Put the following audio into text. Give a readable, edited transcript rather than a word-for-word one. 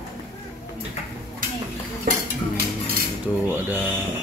Itu ada.